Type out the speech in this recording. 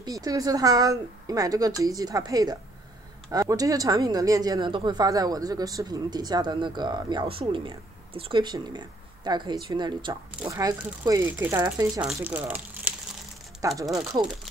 这个是它，你买这个纸衣机它配的。我这些产品的链接呢，都会发在我的这个视频底下的那个描述里面，description 里面，大家可以去那里找。我还会给大家分享这个打折的 code。